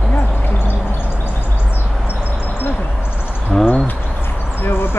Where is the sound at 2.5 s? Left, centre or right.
Left.